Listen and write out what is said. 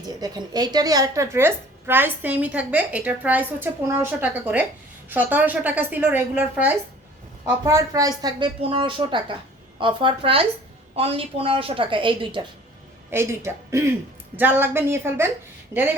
যে দেখেন, এইটারই আরেকটা ড্রেস, প্রাইস সেমই থাকবে। এটার প্রাইস হচ্ছে 1500 টাকা করে। 1700 টাকা ছিল regular price, offer price থাকবে 1500 টাকা। Offer price only 1500 টাকা। এই দুইটা যার লাগবে নিয়ে ফেলবেন। ডেলিভারি।